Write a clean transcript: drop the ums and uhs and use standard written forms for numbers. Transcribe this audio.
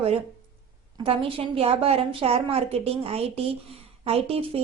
வரும். கமிஷன் வியாபாரம், share marketing, ID.